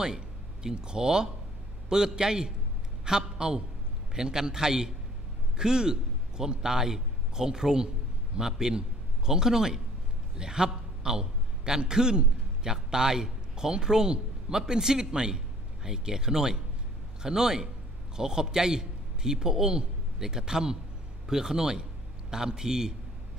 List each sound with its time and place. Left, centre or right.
0.0 s a man's voice: centre